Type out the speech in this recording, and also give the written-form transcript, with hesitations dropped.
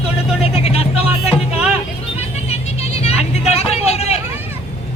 तोंडे तोंडे येते का? जास्त वाचायची का? सुरुवात तर त्यांनी केली ना. आणखी जास्त बोलते.